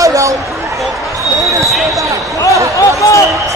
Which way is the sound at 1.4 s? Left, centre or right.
Right.